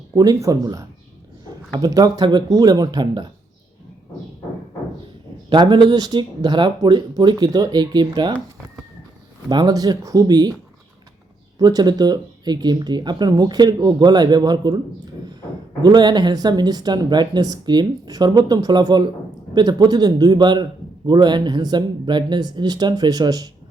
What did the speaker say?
Cooling formula, আপনার ত্বক থাকবে কুল এবং ঠান্ডা। ডার্মাটোলজিস্টিক দ্বারা পরীক্ষিত এই ক্রিমটা বাংলাদেশের খুবই প্রচলিত। এই ক্রিমটি আপনার মুখের ও গলায় ব্যবহার করুন। Glow and handsome instant brightness cream, সর্বোত্তম ফলাফল পেতে প্রতিদিন দুইবার glow and handsome brightness instant face wash।